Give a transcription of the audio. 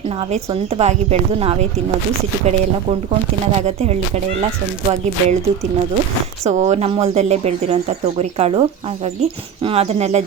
ನಾವೇ ಸ್ವಂತವಾಗಿ ಬೆಳೆದು ನಾವೇ ತಿನ್ನೋದು. ಸಿಟಿ ಕಡೆ ಎಲ್ಲ ಕೊಂಡ್ಕೊಂಡು ತಿನ್ನೋದಾಗತ್ತೆ, ಹಳ್ಳಿ ಕಡೆ ಎಲ್ಲ ಸ್ವಂತವಾಗಿ ಬೆಳೆದು ತಿನ್ನೋದು. ಸೊ ನಮ್ಮ ಹೊಲದಲ್ಲೇ ಬೆಳೆದಿರುವಂಥ ತೊಗರಿಕಾಳು, ಹಾಗಾಗಿ ಅದನ್ನೆಲ್ಲ.